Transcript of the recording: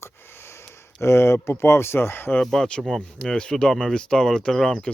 Попався, бачимо, сюди ми відставили три рамки.